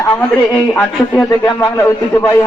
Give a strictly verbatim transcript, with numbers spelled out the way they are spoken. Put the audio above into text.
আমাদের এই আটষট্টি হাজার গ্রাম বাংলা ঐতিহ্যবাহী।